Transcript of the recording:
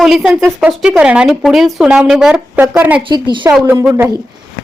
पोलिसांचे स्पष्टीकरण आणि पुढील सुनावणीवर प्रकरणाची दिशा अवलंबून राहील.